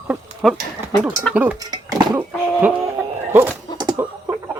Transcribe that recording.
മുടു മുടു മുടു. ഓ.